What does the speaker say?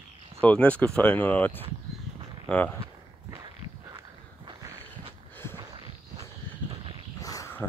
Ist aus dem Nest gefallen oder was? Ja.